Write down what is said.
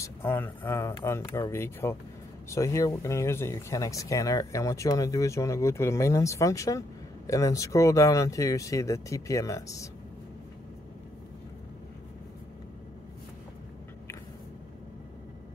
On your vehicle. So here we're going to use the Uconnect scanner, and what you want to do is you want to go to the maintenance function and then scroll down until you see the TPMS.